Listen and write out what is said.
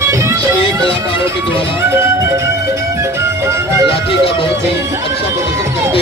छह कलाकारों के द्वारा लाठी का बहुत ही अच्छा प्रदर्शन करते।